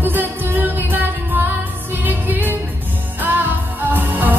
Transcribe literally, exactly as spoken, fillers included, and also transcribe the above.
Vous êtes le rivage et moi je suis l'écume. Oh, oh, oh.